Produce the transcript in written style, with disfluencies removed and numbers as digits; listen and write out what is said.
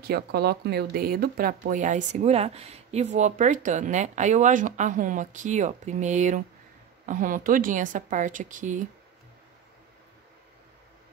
Aqui, ó, coloco meu dedo pra apoiar e segurar e vou apertando, né? Aí, eu arrumo aqui, ó, primeiro, arrumo todinho essa parte aqui.